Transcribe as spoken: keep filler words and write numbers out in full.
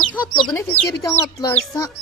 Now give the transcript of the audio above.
Nasıl atladı Nefes ya bir daha atlarsa?